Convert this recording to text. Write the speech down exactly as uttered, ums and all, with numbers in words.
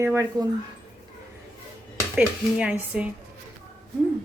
এবার কোন পেতনি আইছে। হুম।